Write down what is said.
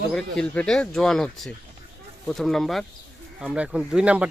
তারপরে খিল ফেটে জোয়ান হচ্ছে। প্রথম নাম্বার। আমরা এখন 2 নাম্বার।